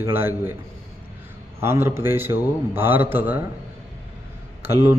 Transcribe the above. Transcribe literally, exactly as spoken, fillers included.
ಗಳಾಗಿವೆ. ಆಂಧ್ರ ಪ್ರದೇಶವು ಭಾರತದ ಕಲ್ಲು.